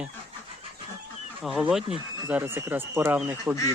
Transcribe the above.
Голодні, зараз якраз пора в них обід.